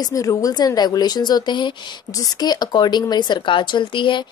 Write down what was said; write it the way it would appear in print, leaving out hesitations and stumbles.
इसमें rules and regulations होते हैं जिसके अकॉर्डिंग हमारी सरकार चलती है।